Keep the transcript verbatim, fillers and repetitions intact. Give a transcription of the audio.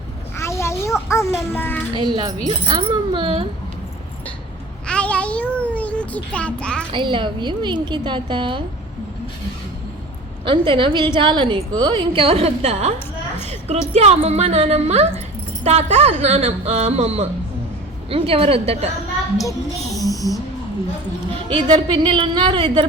I love you, అమ్మమ్మ. I love you అమ్మమ్మ. I love you, Venky తాత. I love you Venky తాత. అంతేనా? వీళ్ళు చాలా నీకు? ఇంకెవరు వద్దా? కృత్య అమ్మమ్మ, నానమ్మ, తాత, నానమ్మ, అమ్మమ్మ, ఇంకెవరు వద్దట. ఇద్దరు పిన్నిలు ఉన్నారు, ఇద్దరు.